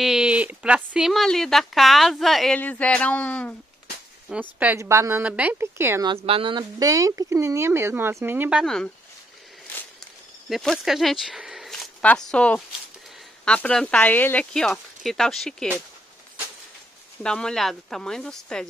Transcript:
E pra cima ali da casa, eles eram uns pés de banana bem pequenos, umas bananas bem pequenininhas mesmo, umas mini bananas. Depois que a gente passou a plantar ele aqui, ó, aqui tá o chiqueiro. Dá uma olhada o tamanho dos pés.